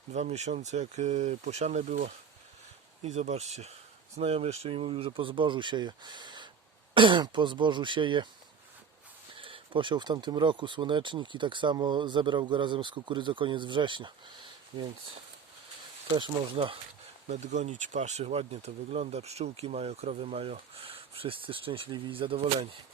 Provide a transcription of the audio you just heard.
2 miesiące jak posiane było. I zobaczcie, znajomy jeszcze mi mówił, że po zbożu sieje. Po zbożu sieje. Posiał w tamtym roku słonecznik i tak samo zebrał go razem z kukurydzą koniec września. Więc też można nadgonić paszy. Ładnie to wygląda. Pszczółki mają, krowy mają. Wszyscy szczęśliwi i zadowoleni.